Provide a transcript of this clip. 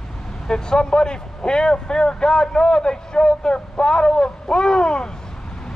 Did somebody here fear God? No, they showed their bottle of booze.